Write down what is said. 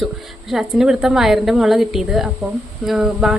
പക്ഷെ അച്ഛന് പിടുത്തം വയറിന്റെ മുകളിലാണ് കിട്ടിയത്. അപ്പം.